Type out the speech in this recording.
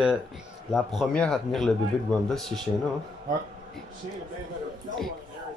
La première à tenir le bébé de Ronda, c'est Shayna, hein. Ouais.